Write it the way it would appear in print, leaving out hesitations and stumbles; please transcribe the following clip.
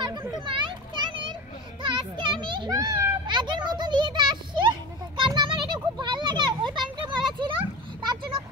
Welcome to my channel. তো আজকে আমি আগের মতো নিয়ে আসছি, কারণ আমার এটা খুব ভালো লাগে। ওই পানিটা মজা ছিল, তার জন্য।